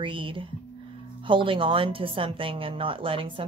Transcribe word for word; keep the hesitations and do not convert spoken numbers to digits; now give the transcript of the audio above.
Greed, holding on to something and not letting something.